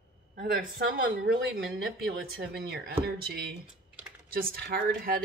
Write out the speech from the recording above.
There's someone really manipulative in your energy, just hard-headed.